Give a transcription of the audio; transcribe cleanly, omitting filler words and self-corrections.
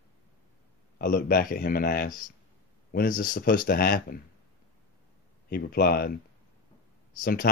I looked back at him and asked, "When is this supposed to happen?" He replied, "Sometime.